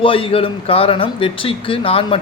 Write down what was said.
இகழும் காரணம் வெற்றிக்கு நான்.